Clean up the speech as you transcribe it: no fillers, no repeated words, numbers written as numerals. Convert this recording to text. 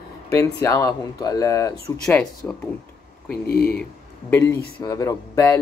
Pensiamo appunto al successo, appunto. Quindi bellissimo, davvero bello.